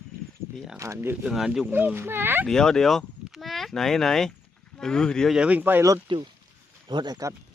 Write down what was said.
พี่งานเยอะงานยุ่งอยู่เดี๋ยวเดี๋ยว ไหนไหนเออเดี๋ยวอย่าวิ่งไปรถอยู่ รถไอ้กัด